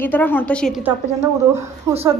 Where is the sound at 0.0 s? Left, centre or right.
Centre.